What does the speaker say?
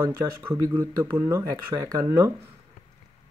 50 খুবই গুরুত্বপূর্ণ, 151।